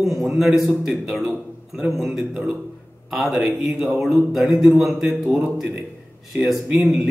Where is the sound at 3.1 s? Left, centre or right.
Centre.